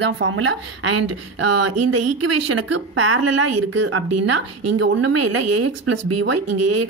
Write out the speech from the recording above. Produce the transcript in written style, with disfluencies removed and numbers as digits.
தான் formula. And இந்த ஈக்குவேஷனுக்கு பேரலாக இருக்குது அப்படின்னா இங்கே ஒன்றுமே இல்லை, ax plus by, இங்கே.